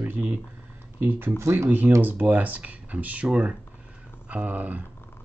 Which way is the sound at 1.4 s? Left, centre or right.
Right.